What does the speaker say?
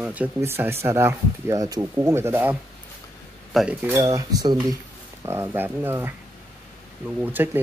Chiếc Westside Shadow thì chủ cũ người ta đã tẩy cái sơn đi và dán logo check lên.